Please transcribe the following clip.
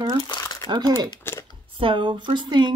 Okay, so first thing.